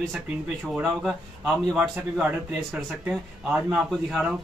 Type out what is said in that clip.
Screen पे show हो रहा होगा। आप मुझे व्हाट्सएप पे भी ऑर्डर प्लेस कर सकते हैं। आज मैं आपको दिखा रहा हूँ।